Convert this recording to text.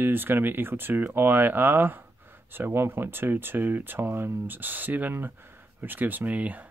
Is going to be equal to IR, so 1.22 times 7, which gives me